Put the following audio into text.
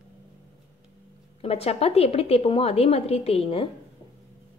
நம்ம சப்பாத்தி எப்படி தேய்ப்போமோ அதே மாதிரி தேய்ங்க.